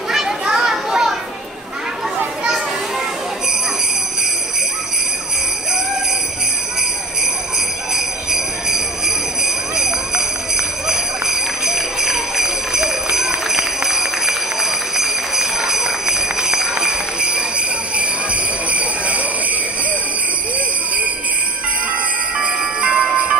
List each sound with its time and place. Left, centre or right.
0.5 s children playing: centre
7.9 s jingle bell: centre
17.9 s jingle bell: right
22.4 s music: right